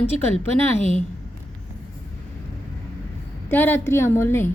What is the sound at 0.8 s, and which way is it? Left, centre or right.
Speech, left.